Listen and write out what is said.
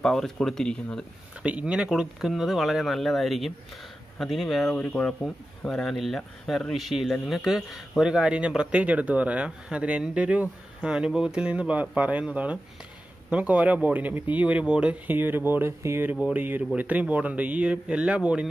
Power കൊടുത്തിരിക്കുന്നത്. അപ്പോൾ ഇങ്ങനെ കൊടുക്കുന്നത് വളരെ നല്ലതായിരിക്കും. അതിന് വേറെ ഒരു കുഴപ്പവും വരാനില്ല, വേറൊരു വിഷയമില്ല. നിങ്ങൾക്ക് ഒരു കാര്യം ഞാൻ പ്രത്യേകിച്ച് എടുത്ത് പറയാം, അതിന് എന്റെ ഒരു അനുഭവത്തിൽ നിന്ന് പറയുന്നതാണ്. നമുക്ക് ഓരോ ബോർഡിനും ഇപ്പോൾ ഈ ഒരു ബോർഡ്, ഈ ഒരു ബോർഡ്, ഈ ഒരു ബോർഡ്, ഈ ഒരു ബോർഡ്, ഇത്രയും ബോർഡുണ്ട്. ഈ ഒരു എല്ലാ ബോർഡിനും.